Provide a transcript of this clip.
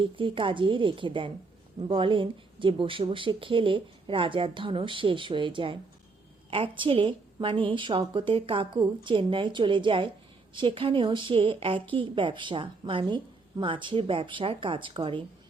বিক্রির কাজেই রেখে দেন। বলেন যে বসে বসে খেলে রাজার ধনও শেষ হয়ে যায়। এক ছেলে মানে শওকতের কাকু চেন্নাই চলে যায়, সেখানেও সে একই ব্যবসা মানে মাছের ব্যবসার কাজ করে।